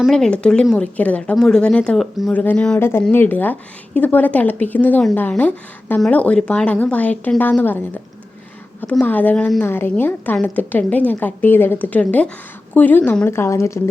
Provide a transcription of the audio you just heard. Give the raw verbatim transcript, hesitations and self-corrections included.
നമ്മൾ വെളുത്തുള്ളി മുറിക്കരുത് കേട്ടോ, മുഴുവനെ മുഴുവനോടെ തന്നെ ഇടുക. ഇതുപോലെ തിളപ്പിക്കുന്നത് കൊണ്ടാണ് നമ്മൾ ഒരുപാടങ്ങ് വഴറ്റണ്ടെന്ന് പറഞ്ഞത്. അപ്പോൾ മാതളം നാരങ്ങ തണുത്തിട്ടുണ്ട്, ഞാൻ കട്ട് ചെയ്തെടുത്തിട്ടുണ്ട്. കുരു നമ്മൾ കളഞ്ഞിട്ടുണ്ട്.